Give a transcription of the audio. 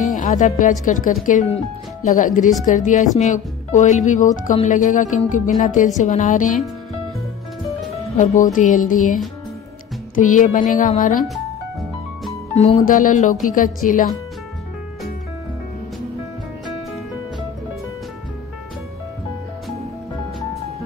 आधा प्याज कट करके लगा ग्रीस कर दिया। इसमें ऑयल भी बहुत कम लगेगा क्योंकि बिना तेल से बना रहे हैं और बहुत ही हेल्दी है। तो ये बनेगा हमारा मूंग दाल और लौकी का चीला।